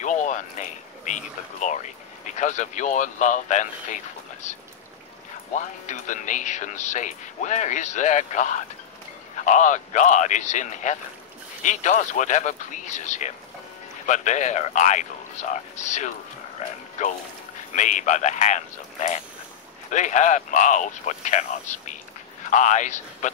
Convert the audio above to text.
Your name be the glory, because of your love and faithfulness. Why do the nations say, "Where is their God?" Our God is in heaven. He does whatever pleases him. But their idols are silver and gold, made by the hands of men. They have mouths, but cannot speak, eyes, but